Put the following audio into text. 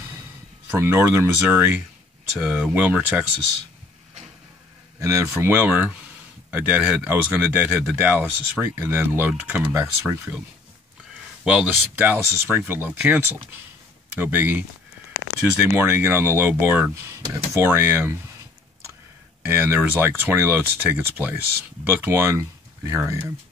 From northern Missouri to Wilmer, Texas. And then from Wilmer, I was going to deadhead to Dallas to Spring, and then load coming back to Springfield. Well, the Dallas to Springfield load canceled. No biggie. Tuesday morning, I get on the load board at 4 a.m. and there was like 20 loads to take its place. Booked one, and here I am.